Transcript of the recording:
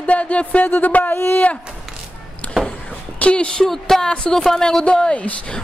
Da defesa do Bahia. Que chutaço do Flamengo 2.